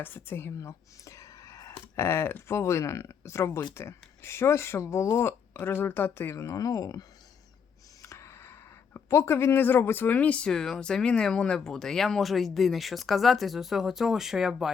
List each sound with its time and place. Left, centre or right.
0.0 s speech: left
6.3 s speech: left
8.0 s speech: left; by 14.7 s centre